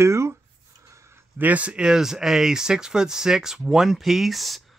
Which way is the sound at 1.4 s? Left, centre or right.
Right.